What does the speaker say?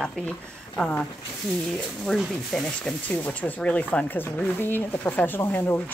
Happy. Ruby finished him too, which was really fun because Ruby, the professional handle.